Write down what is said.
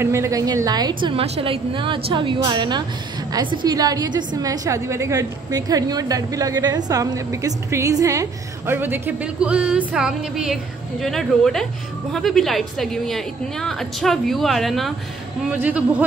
में लगाई हैं लाइट्स और माशाल्लाह इतना अच्छा व्यू आ रहा है ना, ऐसे फील आ रही है जैसे मैं शादी वाले घर में खड़ी हूँ और डर भी लग रहा है। सामने because trees हैं और वो देखिए बिल्कुल सामने भी एक जो है ना रोड है, वहाँ पे भी लाइट्स लगी हुई हैं। इतना अच्छा व्यू आ रहा है ना, मुझे तो बहुत।